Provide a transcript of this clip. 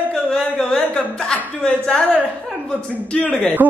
Welcome, welcome, welcome back to my channel Unboxing Dude, guys.